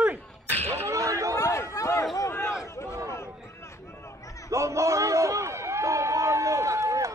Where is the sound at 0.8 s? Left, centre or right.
Right.